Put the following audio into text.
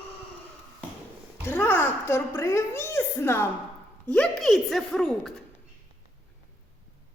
Трактор привіз нам. Який це фрукт?